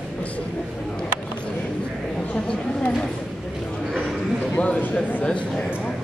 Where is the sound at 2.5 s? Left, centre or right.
Centre.